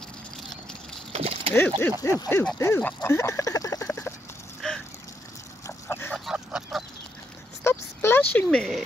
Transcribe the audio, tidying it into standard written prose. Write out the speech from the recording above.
Ooh, ooh, ooh, ooh, ooh. Stop splashing me.